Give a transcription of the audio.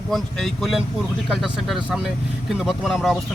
এই কল্যাণপুর হর্টিকালচার সেন্টারের সামনে কিন্তু বর্তমানে আমরা অবস্থান।